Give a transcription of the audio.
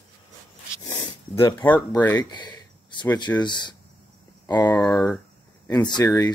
The park brake switches are in series.